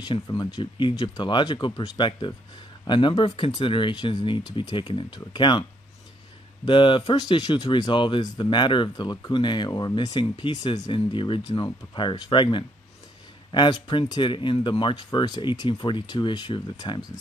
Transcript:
From an Egyptological perspective, a number of considerations need to be taken into account. The first issue to resolve is the matter of the lacunae or missing pieces in the original papyrus fragment, as printed in the March 1st, 1842 issue of the Times and